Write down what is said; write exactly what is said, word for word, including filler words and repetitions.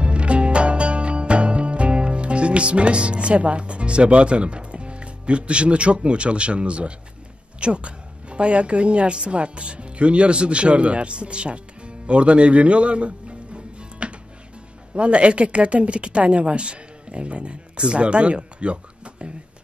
Sizin isminiz? Sebat. Sebahat Hanım. Yurt dışında çok mu çalışanınız var? Çok. Bayağı köyün yarısı vardır. Köyün yarısı dışarıda. Köyün yarısı dışarıda. Oradan evleniyorlar mı? Vallahi erkeklerden bir iki tane var evlenen. Kızlardan, Kızlardan yok. Yok. Evet.